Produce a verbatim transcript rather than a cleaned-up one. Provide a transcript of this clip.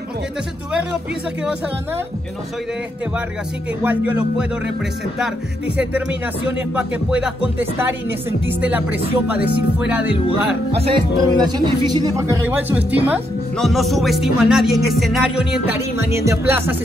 Porque estás en tu barrio, piensas que vas a ganar. Yo no soy de este barrio, así que igual yo lo puedo representar. Dice terminaciones pa' que puedas contestar y me sentiste la presión pa' decir fuera de lugar. ¿Haces terminaciones difíciles porque el rival subestimas? No, no subestimo a nadie en escenario, ni en tarima, ni en de plazas.